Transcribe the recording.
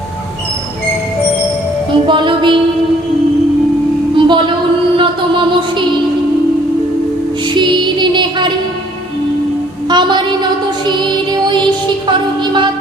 বলবীর বল উন্নত মম শির, শির নেহারি আমারি নত শির ওই শিখর।